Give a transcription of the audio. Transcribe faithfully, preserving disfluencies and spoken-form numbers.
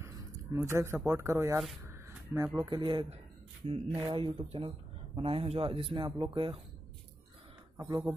मुझे सपोर्ट करो यार। मैं आप लोग के लिए नया यूट्यूब चैनल बनाया हूँ जो जिसमें आप लोग के आप लोग को।